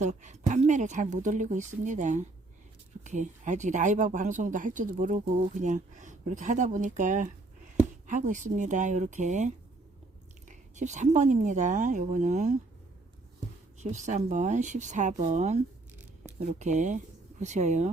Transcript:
판매를 잘 못 올리고 있습니다. 이렇게 아직 라이브 방송도 할 줄도 모르고 그냥 이렇게 하다 보니까 하고 있습니다. 이렇게 13번입니다. 요거는 13번, 14번 이렇게 보셔요.